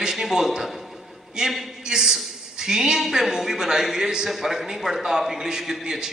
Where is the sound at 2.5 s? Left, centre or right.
Centre.